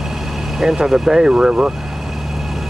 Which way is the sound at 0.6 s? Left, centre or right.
Centre.